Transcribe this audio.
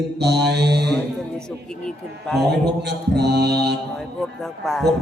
ไป ขอให้ท่านมีสุขยิ่งยิ่งขึ้นไป ขอให้พบนักปราชญ์ ขอให้พบนักปราชญ์ พบ